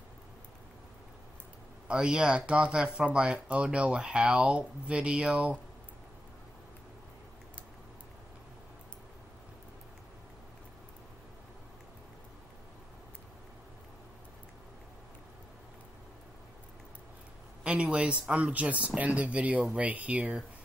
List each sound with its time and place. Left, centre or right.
1.9 s speech: centre
17.6 s speech: centre